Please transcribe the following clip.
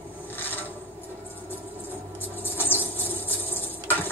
(no speech)